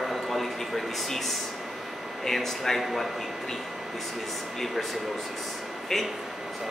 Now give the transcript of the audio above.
Alcoholic liver disease. And slide 183, this is liver cirrhosis. Okay? So